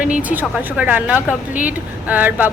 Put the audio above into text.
নিয়েছি, সকাল সকাল রান্না কমপ্লিট। আর বাবু।